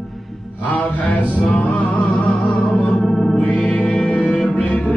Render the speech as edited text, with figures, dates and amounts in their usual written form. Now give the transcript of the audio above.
I've had some weary.